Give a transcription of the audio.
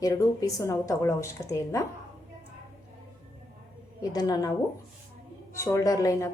ಎರಡೂ ಪೀಸು ನಾವು ತಗೊಳ್ಳೋ ಅವಶ್ಯಕತೆ ಇಲ್ಲ. ಇದನ್ನು ನಾವು ಶೋಲ್ಡರ್ ಲೈನ್.